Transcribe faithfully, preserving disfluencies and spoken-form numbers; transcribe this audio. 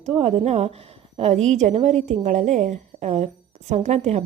ಅದನ್ನು ಈ ಜನವರಿ ತಿಂಗಳಲ್ಲೇ ಸಂಕ್ರಾಂತಿ ಹಬ್ಬ.